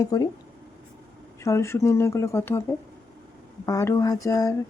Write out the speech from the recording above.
করি। সরল সুদ নির্ণয় করলে কত হবে? 12,000।